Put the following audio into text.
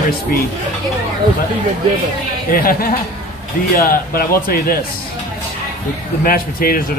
Crispy. Those people did it. Yeah. But I will tell you this: the mashed potatoes are